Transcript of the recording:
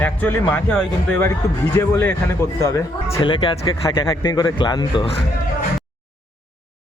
Actually মাঠে হয়, কিন্তু এবার একটু ভিজে বলে এখানে করতে হবে। ছেলেকে আজকে খাটা খাটনি করে ক্লান্ত।